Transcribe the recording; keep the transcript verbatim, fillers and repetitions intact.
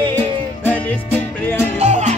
Feliz cumpleaños.